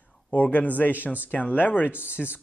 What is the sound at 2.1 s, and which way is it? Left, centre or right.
Speech, right.